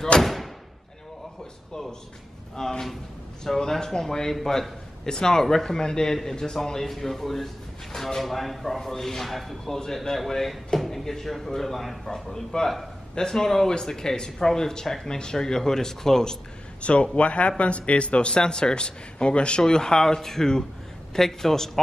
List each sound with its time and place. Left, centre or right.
0.2 s slam: centre
1.7 s speech: centre
16.8 s speech: left